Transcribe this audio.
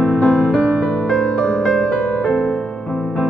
(no speech)